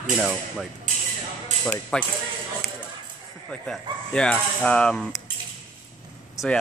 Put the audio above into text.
You know, like that. Yeah. So yeah.